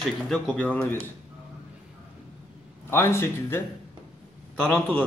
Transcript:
Şekilde kopyalanabilir. Aynı şekilde Tarantula.